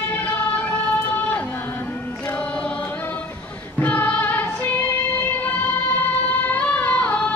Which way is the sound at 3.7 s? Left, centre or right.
Left.